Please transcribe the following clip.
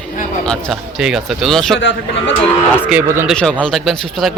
আচ্ছা, ঠিক আছে। তো দর্শক, দেওয়া থাকবে নাম্বার। আজকে এই পর্যন্ত। সবাই ভালো থাকবেন, সুস্থ থাকবেন।